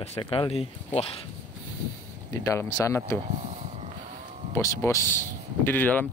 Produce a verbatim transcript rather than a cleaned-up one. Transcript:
Sekali. Wah, di dalam sana tuh bos-bos di dalam.